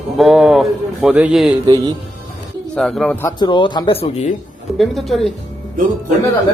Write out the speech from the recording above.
뭐, 내기, 내기. 자, 그러면 다트로 담배 쏘기. 몇 미터짜리? 몇 메다?